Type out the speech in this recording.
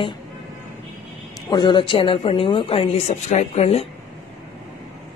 और जो लोग चैनल पर नहीं हुए काइंडली सब्सक्राइब कर लें।